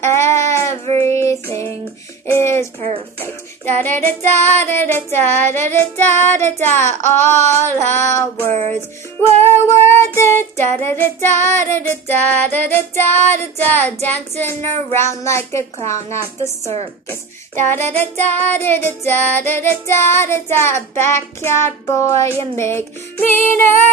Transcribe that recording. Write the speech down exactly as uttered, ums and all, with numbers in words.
Everything is perfect. Da da da da da da da da da da da da. All our words were worth it. Da da da da da da da da da da da da. Dancing around like a clown at the circus. Da da da da da da da da da da da da. Backyard boy, you make me nervous.